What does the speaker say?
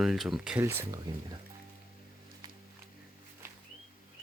좀 캘 생각입니다.